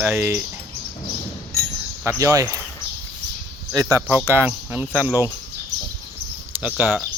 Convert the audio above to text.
ไอ ตัดย่อย ไอตัดเพลากลางให้มันสั้นลง แล้วก็